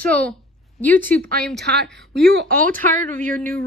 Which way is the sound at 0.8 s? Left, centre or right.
Centre.